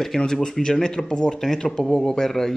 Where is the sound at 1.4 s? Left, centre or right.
Centre.